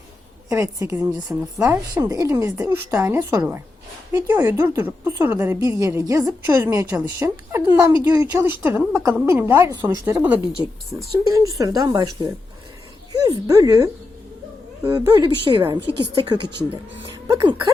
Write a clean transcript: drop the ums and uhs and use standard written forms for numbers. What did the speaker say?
Evet 8. sınıflar. Şimdi elimizde 3 tane soru var. Videoyu durdurup bu soruları bir yere yazıp çözmeye çalışın. Ardından videoyu çalıştırın. Bakalım benimle aynı sonuçları bulabilecek misiniz? Şimdi birinci sorudan başlıyorum. 100 bölü böyle bir şey vermiş. İkisi de kök içinde. Bakın.